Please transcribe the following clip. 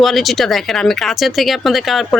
কোয়ালিটিটা দেখেন, আমি কাছে থেকে আপনাদের কাপড়।